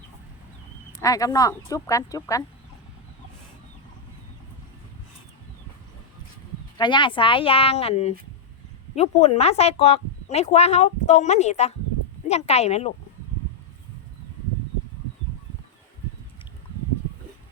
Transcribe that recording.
อ้ายกับน้อง จุ๊บกัน จุ๊บกัน ก็ย้ายสายยางอันอยู่พุ่นมาใส่กอกในครัวเฮาตรงมานี่ตะ มันยังไกลไหมลูก